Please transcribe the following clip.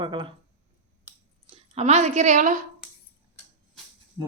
பார்க்கலாம். அம்மா, இது கீரை எவ்வளோ?